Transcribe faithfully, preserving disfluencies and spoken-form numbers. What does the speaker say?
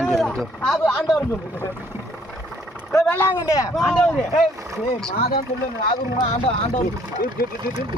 ஆண்டவர் சொல்லு. ஏய், வேளாங்கண்ணி. ஆண்டவர். ஏய், ஏய், மாதான் சொல்லு. நாகூர் ஆண்டவர் ஆண்டவர்.